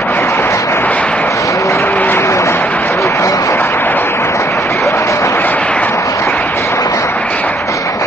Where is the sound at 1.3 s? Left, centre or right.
Left.